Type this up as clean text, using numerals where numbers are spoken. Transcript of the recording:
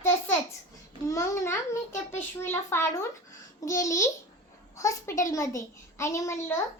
तसंच मग ना मी त्या पिशवीला फाडून गेली हॉस्पिटलमध्ये आणि म्हणलं.